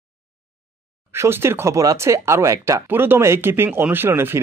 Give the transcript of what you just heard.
স্বস্তির খবর আছে আরও একটা, পুরোদমে কিপিং অনুশীলনে ফিরে।